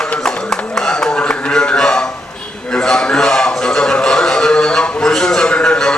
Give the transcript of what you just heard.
Bank ఒకటి immediate గా మీరు దాని మీద శ్రద్ధ పెట్టాలి. అదేవిధంగా పొజిషన్ సర్టిఫికేట్.